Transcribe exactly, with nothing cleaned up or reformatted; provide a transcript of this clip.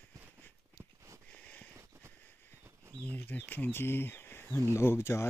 ये देखें जी लोग जा।